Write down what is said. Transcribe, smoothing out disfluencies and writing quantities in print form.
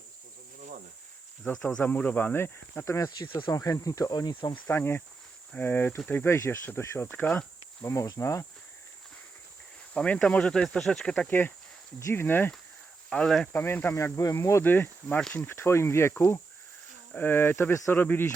Został zamurowany. Natomiast ci, co są chętni, to oni są w stanie tutaj wejść jeszcze do środka, bo można. Pamiętam, może to jest troszeczkę takie dziwne, ale pamiętam, jak byłem młody, Marcin, w twoim wieku, to wiesz, co robiliśmy?